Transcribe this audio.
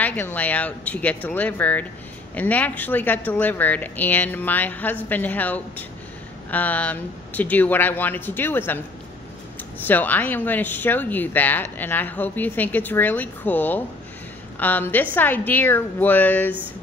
Layout to get delivered, and they actually got delivered, and my husband helped to do what I wanted to do with them. So I am going to show you that, and I hope you think it's really cool. This idea was